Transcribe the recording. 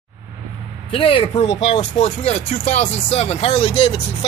Today at Approval Powersports, we got a 2007 Harley-Davidson.